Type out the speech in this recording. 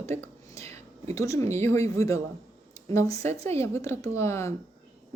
І тут же мені його і видала. На все це я витратила.